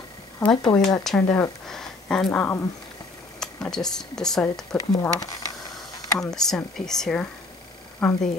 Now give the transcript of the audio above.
I like the way that turned out, and I just decided to put more on the centpiece here, on the